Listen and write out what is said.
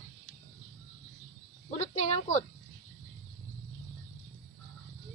Bulutnya nyangkut.